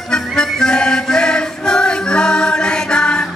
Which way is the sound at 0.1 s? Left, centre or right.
Centre.